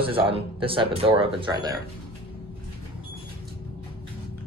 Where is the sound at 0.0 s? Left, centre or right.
Centre.